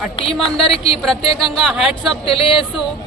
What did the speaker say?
ఆ టీం అందరికీ ప్రత్యేకంగా హ్యాట్సాప్ తెలియజేస్తూ.